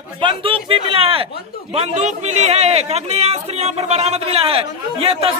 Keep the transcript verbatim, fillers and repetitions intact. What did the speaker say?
बंदूक भी मिला है, बंदूक मिली है, एक अग्नेयास्त्र यहाँ पर बरामद मिला है। ये।